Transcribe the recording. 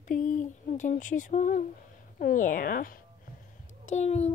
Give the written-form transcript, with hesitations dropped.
Then she swung. Yeah. Then.